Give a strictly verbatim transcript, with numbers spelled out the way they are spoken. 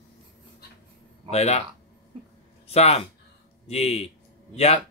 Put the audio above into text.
嚟啦，三、二、一。